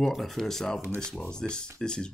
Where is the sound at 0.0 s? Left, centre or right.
Centre.